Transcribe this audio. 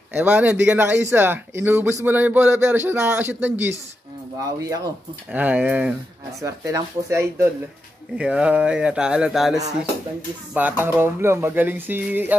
Eh paano, hindi ka nakaisa. Inubos mo lang yung bola pero siya nakakashoot ng gis. Bawi ako. Ayan. Swerte lang po si Idol. Ay, natalo si Batang Romblon. Magaling si